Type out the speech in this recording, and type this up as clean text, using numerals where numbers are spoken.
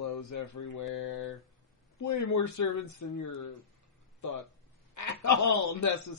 Everywhere. Way more servants than your thought at all necessary.